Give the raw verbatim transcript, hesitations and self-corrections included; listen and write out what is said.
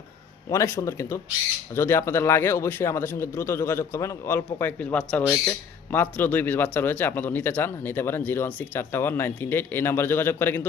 অনেক সুন্দর কিন্তু। যদি আপনাদের লাগে অবশ্যই আমাদের সঙ্গে দ্রুত যোগাযোগ করবেন। অল্প কয়েক পিস বাচ্চা রয়েছে, মাত্র দুই পিস বাচ্চা রয়েছে। আপনাদের নিতে চান নিতে পারেন। Zero one six চারটা ওয়ান নাইন তিন এইট এই নাম্বারে যোগাযোগ করে কিন্তু।